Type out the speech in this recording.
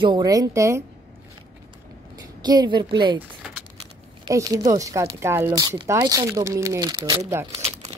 Llorente και River Plate. Έχει δώσει κάτι καλό στη Titan Dominator, εντάξει.